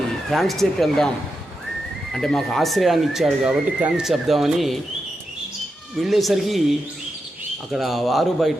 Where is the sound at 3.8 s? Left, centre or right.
Centre.